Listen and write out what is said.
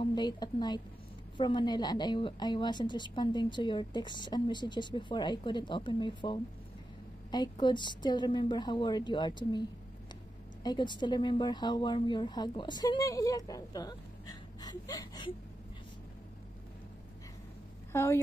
Late at night from Manila and I wasn't responding to your texts and messages before I couldn't open my phone. I could still remember how worried you are to me. I could still remember how warm your hug was. Naiiyak ako. How